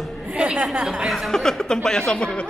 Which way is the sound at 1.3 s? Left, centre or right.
Centre.